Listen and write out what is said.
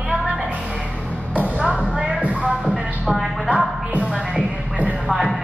Eliminated. Some players cross the finish line without being eliminated within the 5